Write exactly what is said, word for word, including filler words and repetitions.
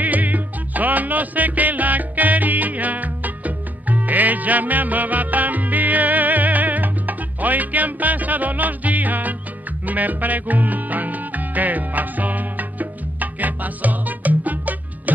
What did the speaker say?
Solo sé que la quería, ella me amaba también. Hoy que han pasado los días, me preguntan qué pasó. ¿Qué pasó?